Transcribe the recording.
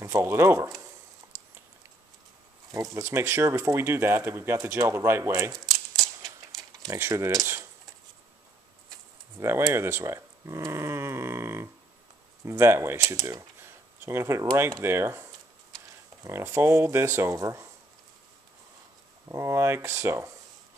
And fold it over. Well, let's make sure before we do that that we've got the gel the right way. Make sure that it's that way or this way. That way should do. So I'm going to put it right there. I'm going to fold this over like so.